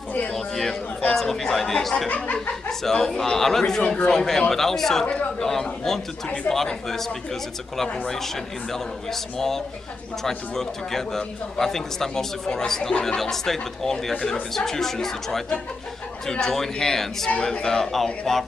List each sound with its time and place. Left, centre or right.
0.3 s a man's voice: centre
2.0 s chuckle: left
2.8 s a man's voice: centre
8.7 s a man's voice: centre